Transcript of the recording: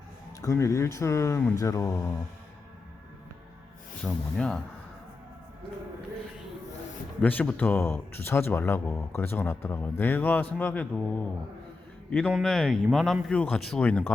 금일 일출 문제로 저 뭐냐, 몇 시부터 주차하지 말라고 그래서 놨더라고요. 내가 생각해도 이 동네에 이만한 view 갖추고 있는.